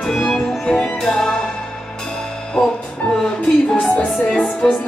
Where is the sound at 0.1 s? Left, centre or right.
Centre.